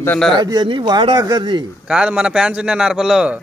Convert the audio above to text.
అని వాడాకర్రి. కాదు, మన ప్యాంట్స్ ఉన్నాయి నరపలో.